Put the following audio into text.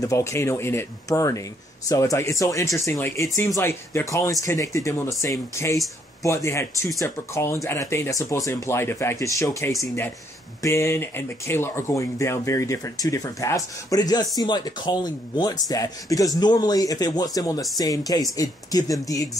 The volcano in it burning. So it's like, it's so interesting. Like, it seems like their callings connected them on the same case, but they had two separate callings, and I think that's supposed to imply the fact it's showcasing that Ben and Mikaela are going down two different paths. But it does seem like the calling wants that, because normally if it wants them on the same case, it give them the